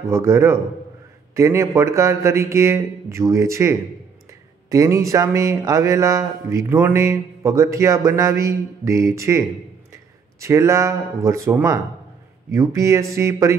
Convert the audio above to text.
વગર તેને પડકાર તરીકે જુએ છે. તેની સામે આવેલા વિઘ્નોને પગથિયાં બનાવી દે છે. છેલ્લા વર્ષોમાં યુપીએસસી.